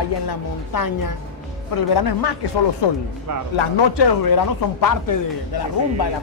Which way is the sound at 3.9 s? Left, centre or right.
Left.